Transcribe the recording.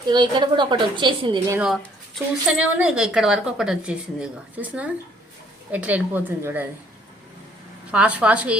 ఇగో ఇక్కడ కూడా ఒకటి వచ్చేసింది, నేను చూస్తూనే ఉన్నా. ఇగో ఇక్కడ వరకు ఒకటి వచ్చేసింది. ఇగో చూసినా ఎట్లా వెళ్ళిపోతుంది చూడది, ఫాస్ట్ ఫాస్ట్గా.